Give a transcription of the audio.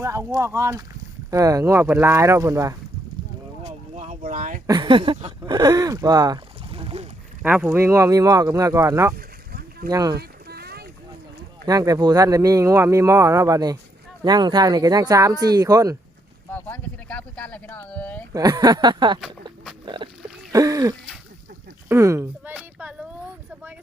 เอางัวก่อน เอองัวเพิ่นหลายเนาะเพิ่นว่า งัวเฮาบ่หลาย ว่าผู้มีงัวมีหม้อกับเมื่อก่อนเนาะ ยังแต่ผู้ท่านได้มีงัวมีหม้อเนาะบัดนี้ ยังทางนี้ก็ยังสามสี่คน บอกควันก็สิได้กลับคือกันแหละพี่น้องเอ้ย สวัสดีป่าลุงสบาย